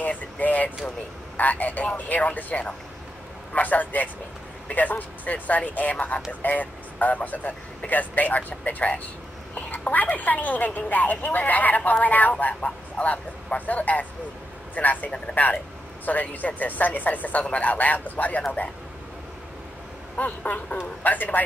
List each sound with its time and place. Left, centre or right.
0.4 s speech: left
15.0 s speech: left
16.1 s speech: left
20.2 s speech: left